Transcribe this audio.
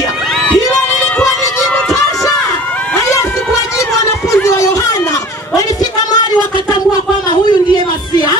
Hilo lilikuwa ni jibu tosha na Yesu kuwajibu wanafunzi wa Yohana. Walifika mahali wakatambua kwamba huyu ndiye Masia.